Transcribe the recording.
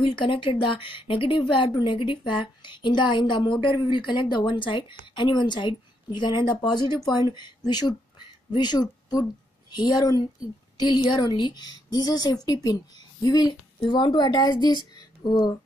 Will connect the negative wire to negative wire. In the motor we will connect the one side, any one side you can, and the positive point we should put here on till here only. This is a safety pin. We want to attach this.